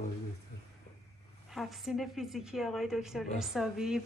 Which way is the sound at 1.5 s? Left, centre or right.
Centre.